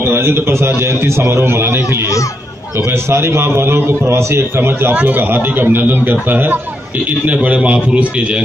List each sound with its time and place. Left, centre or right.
0.0 s a man's voice: right
7.1 s a man's voice: right